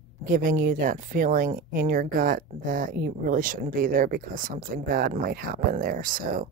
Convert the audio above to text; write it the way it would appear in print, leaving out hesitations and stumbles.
giving you that feeling in your gut that you really shouldn't be there because something bad might happen there. So